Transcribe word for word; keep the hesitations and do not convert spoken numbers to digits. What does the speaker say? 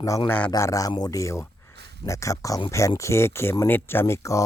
น้องนาดาราโมเดล นะครับของแพนเค้กเขมนิจจามิก